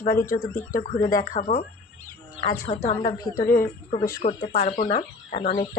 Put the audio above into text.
বাড়ির চতুর্দিকটা ঘুরে দেখাবো। আজ হয়তো আমরা ভেতরে প্রবেশ করতে পারবো না, কারণ অনেকটা।